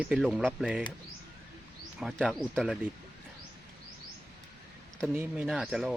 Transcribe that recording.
เป็นหลงลับแลครับ มาจากอุตรดิตถ์ ต้นนี้ไม่น่าจะรอด